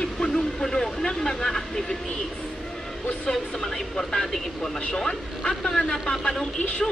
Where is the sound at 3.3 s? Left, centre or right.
Centre.